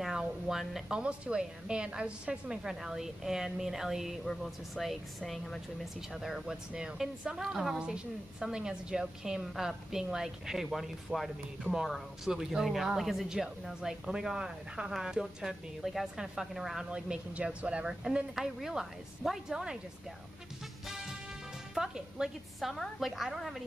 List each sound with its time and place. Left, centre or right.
0.0 s a woman's voice: centre
2.6 s a woman's voice: centre
11.7 s speech: right
12.3 s a woman's voice: centre
20.8 s music: centre
21.7 s a woman's voice: centre